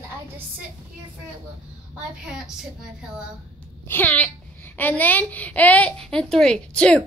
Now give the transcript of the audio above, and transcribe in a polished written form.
I just sit here for a little. My parents took my pillow. And then, and 3, 2,